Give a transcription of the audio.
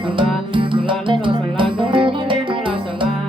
ซอลา โซลา เร โด ซอลา โด เร มี เร โด ลา ซอลา